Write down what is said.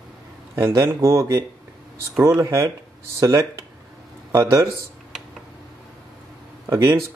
And then go again, scroll ahead, select others, again.